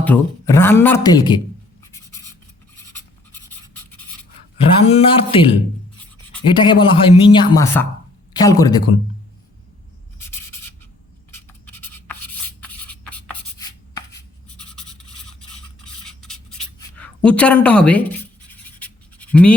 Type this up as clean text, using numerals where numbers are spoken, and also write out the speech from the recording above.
রান্নার তেলকে, রান্নার তেল, এটাকে বলা হয় মিনিয়াক মাসাক। খেয়াল করে দেখুন, উচ্চারণটা হবে।